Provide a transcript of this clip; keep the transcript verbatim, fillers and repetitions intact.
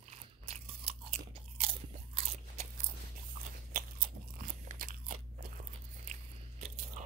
(no speech)